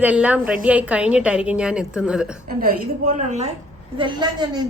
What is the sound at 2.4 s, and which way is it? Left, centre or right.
A woman's voice, right.